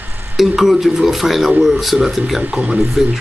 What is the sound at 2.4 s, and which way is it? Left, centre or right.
Speech, right.